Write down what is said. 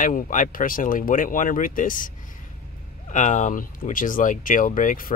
I personally wouldn't want to root this, which is like jailbreak.